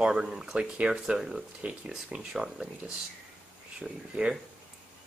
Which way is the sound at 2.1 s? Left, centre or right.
Centre.